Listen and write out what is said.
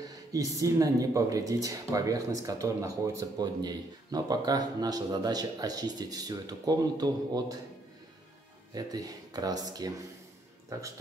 и сильно не повредить поверхность, которая находится под ней. Но пока наша задача очистить всю эту комнату от этой краски. Так что